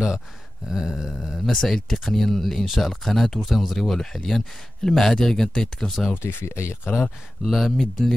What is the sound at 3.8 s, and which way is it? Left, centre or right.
Speech, centre.